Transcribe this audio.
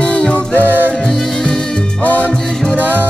Verde, onde juramos.